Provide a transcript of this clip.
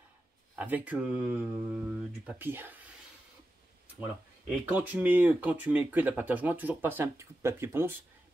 Avec du papier. Voilà. Et quand tu mets que de la pâte à joint, toujours passer un petit coup de papier ponce.